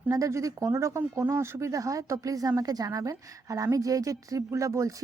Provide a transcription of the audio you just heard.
আপনাদের যদি কোনো রকম কোনো অসুবিধা হয় তো প্লিজ আমাকে জানাবেন। আর আমি যেই যে ট্রিপগুলো বলছি।